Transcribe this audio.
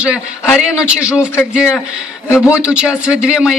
Арену Чижовка, где будут участвовать две мои.